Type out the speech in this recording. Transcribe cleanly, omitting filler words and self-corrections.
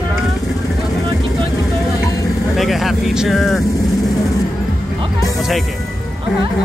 Come on, keep going, keep going. Mega half feature. Okay. We'll take it. Okay.